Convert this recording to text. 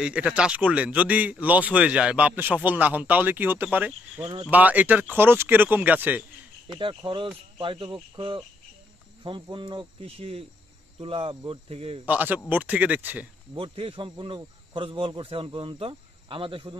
এটা চাষ করলেন, যদি লস হয়ে যায় বা আপনি সফল না হন তাহলে কি হতে পারে, বা এটার খরচ কিরকম গেছে? এটার খরচ পারিতপক্ষ সম্পূর্ণ কৃষি তুলা বোর্ড থেকে। আচ্ছা, বোর্ড থেকে দেখছে, বোর্ড থেকে সম্পূর্ণ খরচ বহন করছে এখন পর্যন্ত। আমাদের শুধু।